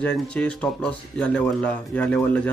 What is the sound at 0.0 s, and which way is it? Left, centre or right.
Speech, centre.